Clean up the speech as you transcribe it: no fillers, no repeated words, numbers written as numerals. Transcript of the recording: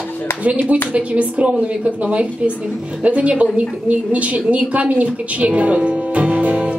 Уже не будьте такими скромными, как на моих песнях. Это не был ни камень ни в чей огород.